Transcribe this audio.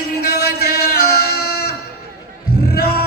Gawacha.